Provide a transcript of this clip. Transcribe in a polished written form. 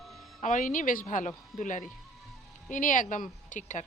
আমার ইনি বেশ ভালো দুলারি, ইনি একদম ঠিকঠাক।